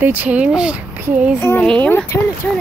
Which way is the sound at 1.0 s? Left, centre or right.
Centre.